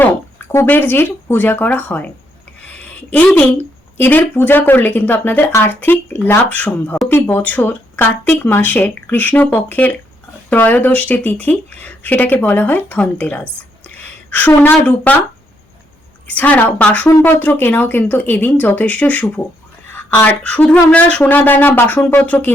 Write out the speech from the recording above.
এবং কুবেরজির পূজা করা হয়। এই দিন এদের পূজা করলে কিন্তু আপনাদের আর্থিক লাভ সম্ভব। প্রতি বছর কার্তিক মাসের কৃষ্ণপক্ষের ত্রয়োদশ যে তিথি, সেটাকে বলা হয় ধনতেরাস। সোনা রূপা ছাড়াও বাসনপত্র কেনাও কিন্তু এদিন যথেষ্ট শুভ। আর শুধু আমরা সোনা দানা বাসনপত্র।